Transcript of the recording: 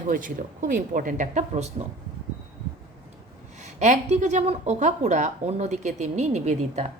হয়েছিল? খুব ইম্পর্ট্যান্ট একটা প্রশ্ন। একদিকে যেমন ওকাকুরা, অন্যদিকে তেমনি নিবেদিতা।